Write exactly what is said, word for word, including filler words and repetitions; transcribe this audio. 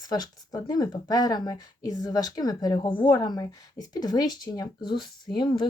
складними паперами, із важкими переговорами, із підвищенням, з усім ви.